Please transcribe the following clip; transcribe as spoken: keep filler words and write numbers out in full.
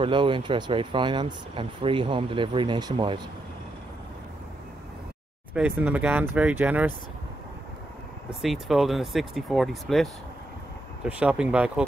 For low interest rate finance and free home delivery nationwide. Space in the Megane's very generous. The seats fold in a sixty forty split. There's shopping bag hooks.